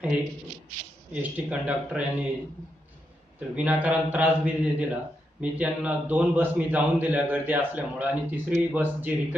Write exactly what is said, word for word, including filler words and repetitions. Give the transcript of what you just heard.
हे S T conductor यांनी तर विनाकारण त्रास बी दिला. मी त्यांना दोन बस मी जाऊन दिल्या गर्दी असल्यामुळं आणि तिसरी बस जी रिक.